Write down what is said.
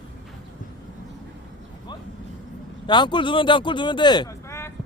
야, 한 골 넣으면 돼, 한 골 넣으면 돼.